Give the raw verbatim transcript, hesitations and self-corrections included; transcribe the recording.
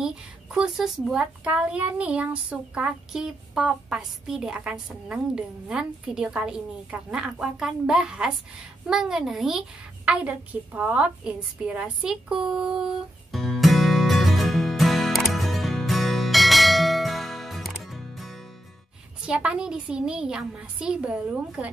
Khusus buat kalian nih yang suka K-pop, pasti dia akan seneng dengan video kali ini karena aku akan bahas mengenai idol K-pop inspirasiku. Siapa nih di sini yang masih belum ke